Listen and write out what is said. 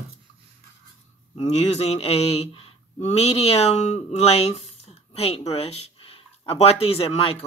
I'm using a medium length paintbrush. I bought these at Michael's.